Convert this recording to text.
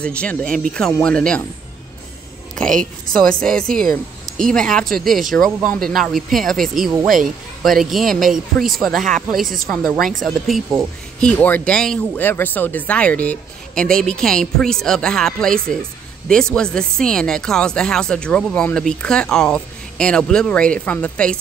Agenda and become one of them. Okay, so it says here, even after this, Jeroboam did not repent of his evil way, but again made priests for the high places from the ranks of the people. He ordained whoever so desired it, and they became priests of the high places. This was the sin that caused the house of Jeroboam to be cut off and obliterated from the face.